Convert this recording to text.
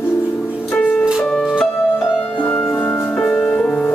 (no speech)